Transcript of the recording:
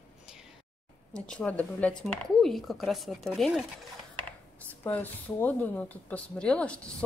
Начала добавлять муку и как раз в это время всыпаю соду, но тут посмотрела, что